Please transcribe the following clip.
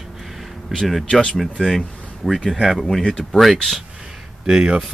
There's an adjustment thing where you can have it when you hit the brakes, they